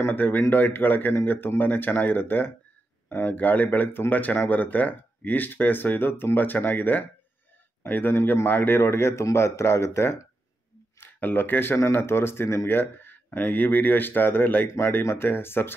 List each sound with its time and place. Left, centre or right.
0.1 s speech: left
8.5 s speech: left
8.7 s speech: left
11.0 s speech: left